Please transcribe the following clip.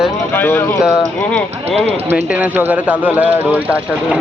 ढोलचं maintenance वगैरे चालू झालं आहे. ढोल ताशा.